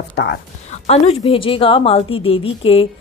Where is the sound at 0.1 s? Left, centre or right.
Left.